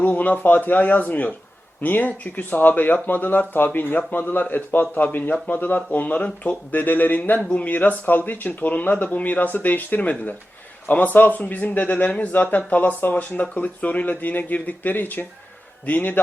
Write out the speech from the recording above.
Ruhuna Fatiha yazmıyor. Niye? Çünkü sahabe yapmadılar, tabi'in yapmadılar, etba tabi'in yapmadılar. Onların dedelerinden bu miras kaldığı için torunlar da bu mirası değiştirmediler. Ama sağ olsun bizim dedelerimiz zaten Talas Savaşı'nda kılıç zoruyla dine girdikleri için dini de